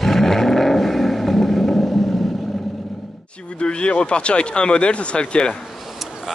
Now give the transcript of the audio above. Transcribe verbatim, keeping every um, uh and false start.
Si vous deviez repartir avec un modèle, ce serait lequel?